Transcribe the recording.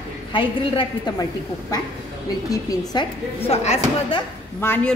High grill rack with a multi-cook pan we'll keep inside. So as per the manual.